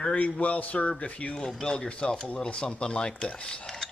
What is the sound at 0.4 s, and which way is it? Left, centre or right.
Speech, left.